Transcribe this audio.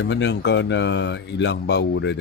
Mana kau nak hilang bau dia?